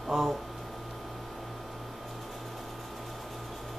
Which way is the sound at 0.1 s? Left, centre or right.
Centre.